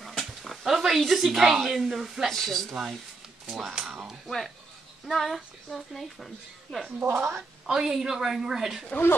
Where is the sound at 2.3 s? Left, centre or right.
Centre.